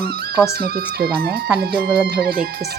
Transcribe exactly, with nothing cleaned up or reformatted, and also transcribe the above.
Cosmetics দোকানে, কানের দুলগুলো ধরে দেখতেছি।